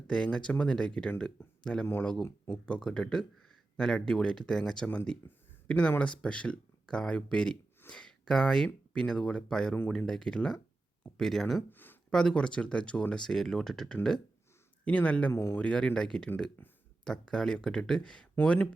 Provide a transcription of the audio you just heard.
തേങ്ങാച്ചമ്മന്തി ഉണ്ടാക്കിയിട്ടുണ്ട്. നല്ല മുളകും ഉപ്പൊക്കെ ഇട്ടിട്ട് നല്ല അടിപൊളിയായിട്ട് തേങ്ങാച്ചമ്മന്തി. പിന്നെ നമ്മളെ സ്പെഷ്യൽ കായുപ്പേരി, കായും പിന്നെ അതുപോലെ പയറും കൂടി ഉണ്ടാക്കിയിട്ടുള്ള ഉപ്പേരിയാണ്. അപ്പോൾ അത് കുറച്ചെടുത്ത് ചോറിന്റെ സൈഡിലോട്ട് ഇട്ടിട്ടുണ്ട്. ഇനി നല്ല മോര് കറി ഉണ്ടാക്കിയിട്ടുണ്ട്. തക്കാളിയൊക്കെ ഇട്ടിട്ട് മോരിന്.